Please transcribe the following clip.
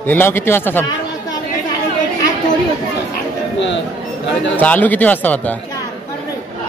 लिलाव किती वाजता चालू किती वाजता होता?